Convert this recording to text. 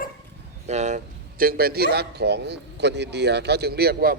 นะจึงเป็นที่รักของคนอินเดียเขาจึงเรียกว่า